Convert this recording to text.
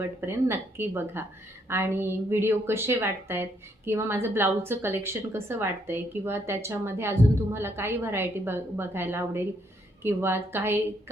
शेवटपर्यंत नक्की बघा आणि व्हिडिओ कसे वाटत आहेत किंवा माझं ब्लाऊजचं कलेक्शन कसं वाटतंय किंवा त्याच्यामध्ये अजून तुम्हाला काही व्हरायटी बघायला आवडेल किंवा काही.